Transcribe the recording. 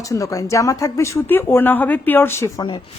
পছন্দ করেন। জামা থাকবে সুতি, ওড়না হবে পিওর শিফনের।